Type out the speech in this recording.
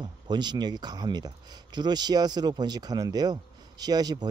번식력이 강합니다. 주로 씨앗으로 번식하는데요. 씨앗이